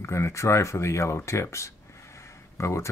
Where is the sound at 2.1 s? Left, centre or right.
Left.